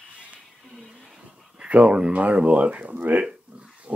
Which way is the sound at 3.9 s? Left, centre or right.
Right.